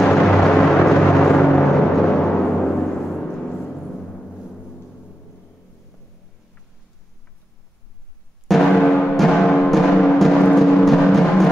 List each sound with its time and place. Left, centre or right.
0.0 s a sound: centre
8.7 s timpani: centre
9.1 s music: centre